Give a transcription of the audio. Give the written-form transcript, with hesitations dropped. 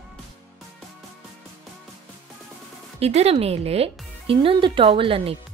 ಇದರ ಮೇಲೆ ಇನ್ನೊಂದು ಟವಲನ್ನು.